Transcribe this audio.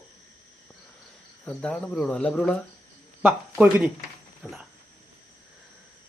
അതാണ് ബ്രൂണോ. അല്ല ബ്രൂണോ, വാ കോഴിക്കുഞ്ഞി. കണ്ടാ.